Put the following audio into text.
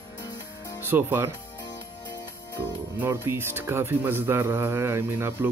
सो फार। तो north east काफ़ी मज़ेदार रहा है। I mean आप लोग।